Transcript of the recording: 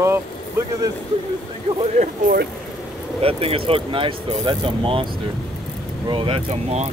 Bro, look at this thing going airborne. That thing is hooked nice though. That's a monster. Bro, that's a monster.